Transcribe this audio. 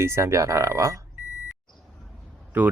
စမ်းပြထားတာပါ။